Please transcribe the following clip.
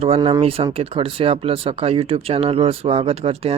सर्वांना मी संकेत खडसे आपलं सखा यूट्यूब चॅनलवर स्वागत करते.